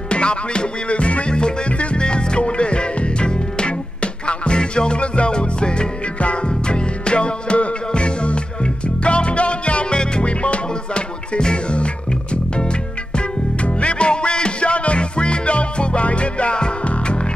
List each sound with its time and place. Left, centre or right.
0.1 s music: left
13.6 s music: left